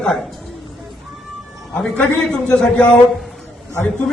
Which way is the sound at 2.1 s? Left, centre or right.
Centre.